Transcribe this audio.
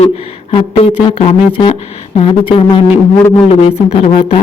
హత్తేచ కామేచ నాది చర్మాన్ని మూడు ముళ్ళు వేసిన తర్వాత.